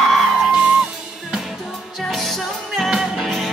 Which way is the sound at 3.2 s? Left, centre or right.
Centre.